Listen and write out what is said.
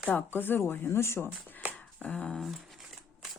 Так, козироги, ну що?